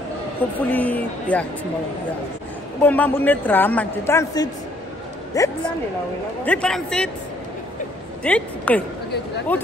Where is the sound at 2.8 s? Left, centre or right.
Centre.